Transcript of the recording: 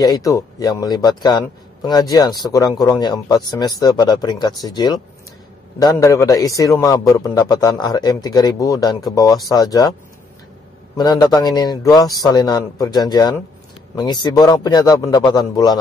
Iaitu yang melibatkan pengajian sekurang-kurangnya 4 semester pada peringkat sijil dan daripada isi rumah berpendapatan RM3,000 dan ke bawah saja, menandatangani 2 salinan perjanjian, mengisi borang penyata pendapatan bulanan.